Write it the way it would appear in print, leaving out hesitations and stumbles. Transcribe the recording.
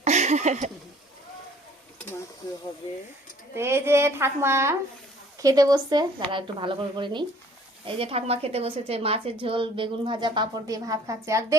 মাংস হবে। তো এই যে ঠাকমা খেতে বসছে, দাঁড়া একটু ভালো করে করে নিই। এই যে ঠাকমা খেতে বসেছে, মাছের ঝোল, বেগুন ভাজা, পাঁপড় দিয়ে ভাত খাচ্ছে। আর।